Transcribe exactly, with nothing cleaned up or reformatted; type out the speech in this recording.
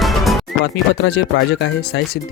बातमीपत्राचे प्रायोजक आहे साई सिद्धी.